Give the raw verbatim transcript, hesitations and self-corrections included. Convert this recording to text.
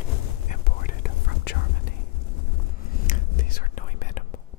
Imported from Germany. These are Neumann.